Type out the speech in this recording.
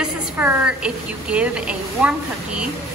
This is for if you give a warm cookie.